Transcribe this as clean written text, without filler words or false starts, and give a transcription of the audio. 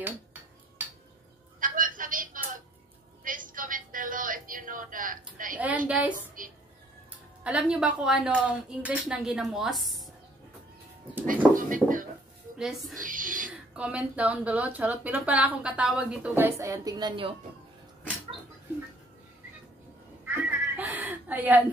Sabi mo, please comment below if you know the Ayan guys. Alam niyo ba kung anong English ng ginamos? Please comment below. Please comment down below. Charot. Pero pala akong katawag dito guys. Ayan, tingnan nyo. Ayan.